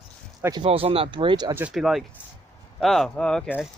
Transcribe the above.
Like if I was on that bridge, I'd just be like, oh, okay.